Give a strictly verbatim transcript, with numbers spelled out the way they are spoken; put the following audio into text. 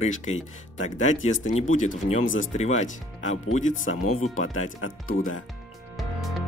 Крышкой. Тогда тесто не будет в нем застревать, а будет само выпадать оттуда.